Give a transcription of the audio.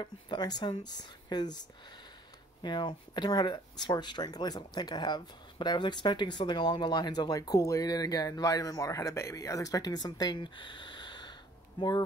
If that makes sense. Because, you know, I never had a sports drink. At least I don't think I have. But I was expecting something along the lines of, like, Kool-Aid and, again, Vitaminwater had a baby. I was expecting something more